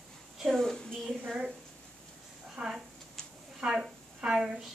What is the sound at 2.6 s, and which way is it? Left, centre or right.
A woman's voice, centre.